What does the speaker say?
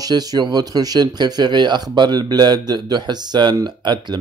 Sur votre chaîne préférée Akhbar El Blad de Hassan Atlem.